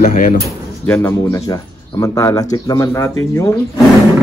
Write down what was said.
Ayan o, dyan na muna siya. Samantala, check naman natin yung